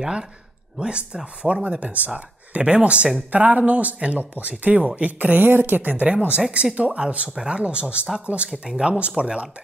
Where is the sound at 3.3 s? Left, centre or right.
Right.